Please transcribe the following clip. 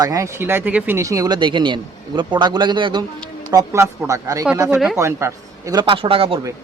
হ্যাঁ, সেলাই থেকে ফিনিশিং এগুলো দেখে নিন। এগুলো প্রোডাক্টগুলো কিন্তু একদম top class product. আর এখানে আছে একটা কয়েন পার্স, এগুলো 500 টাকা পড়বে।